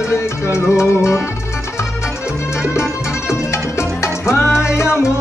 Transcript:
De calor. Ay, amor.